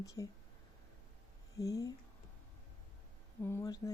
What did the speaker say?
І можна.